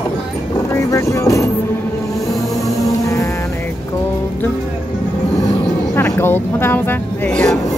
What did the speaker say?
Three brick buildings. And a gold, not a gold, what the hell was that? A